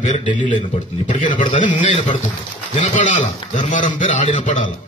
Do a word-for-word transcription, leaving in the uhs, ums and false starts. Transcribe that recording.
పేరు ఢిల్లీలో వినపడుతుంది. ఇప్పటికే వినపడుతుంది, ముందే వినపడుతుంది. వినపడాలా ధర్మారం పేరు ఆడినపడాలా.